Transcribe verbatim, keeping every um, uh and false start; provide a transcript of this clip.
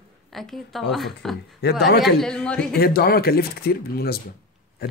أكيد طبعا. اوفر كتير. هي الدعامه وأريح كل... للمريض. هي الدعامه كلفت كتير بالمناسبة.